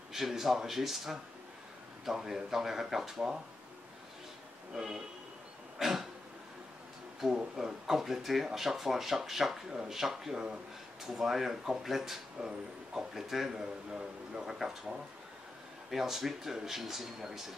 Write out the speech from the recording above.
Je les enregistre dans les répertoires pour compléter à chaque fois, chaque trouvaille complétait le répertoire. Et ensuite, je les ai numérisés.